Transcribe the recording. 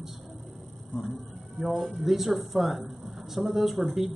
Y'all, these are fun. Some of those were beat.